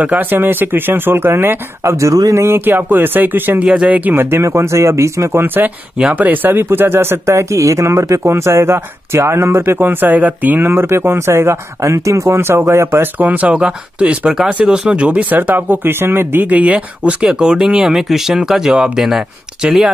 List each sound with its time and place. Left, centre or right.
0.3 s speech: right
1.9 s speech: right
2.6 s speech: right
3.5 s speech: centre
3.9 s speech: right
4.2 s speech: right
6.1 s speech: right
9.6 s speech: right
10.7 s speech: right
12.6 s speech: right
13.0 s speech: right
15.3 s speech: right
16.4 s speech: right; by 19.9 s centre